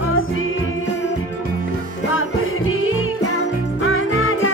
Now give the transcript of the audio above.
しパプリカ。